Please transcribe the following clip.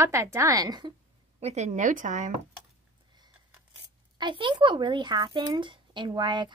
Got that done within no time. I think what really happened and why I